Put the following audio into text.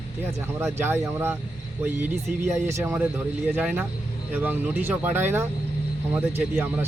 ঠিক আছে, আমরা যাই, আমরা ওই ইডি সিবিআই এসে আমাদের ধরে নিয়ে যায় না এবং নোটিশও পাঠায় না আমাদের। যদি আমরা।